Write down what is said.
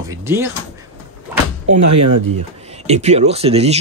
Envie de dire, on n'a rien à dire. Et puis alors, c'est délicieux.